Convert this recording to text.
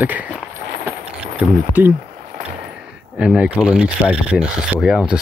Ik heb nu 10. En ik wil er niet 25 zoals vorig jaar, want dat